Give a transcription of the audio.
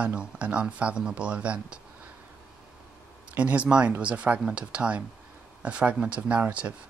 And unfathomable event. In his mind was a fragment of time, a fragment of narrative.